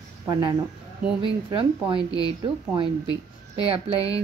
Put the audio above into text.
பண்ணணும். Moving from point A to point B by applying.